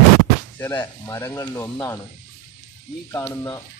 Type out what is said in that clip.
ചില മരങ്ങളിലൊന്നാണ് ഈ കാണുന്ന.